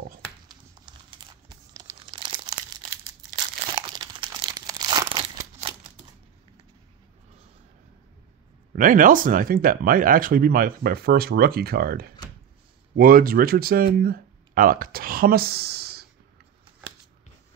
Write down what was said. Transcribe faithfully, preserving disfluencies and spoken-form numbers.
Ryne Nelson, I think that might actually be my, my first rookie card. Woods Richardson, Alek Thomas.